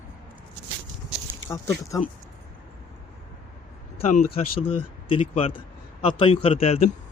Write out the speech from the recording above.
Altta da tam da karşılığı delik vardı. Alttan yukarı deldim.